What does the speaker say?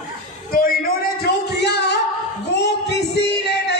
तो इन्होंने जो किया वो किसी ने।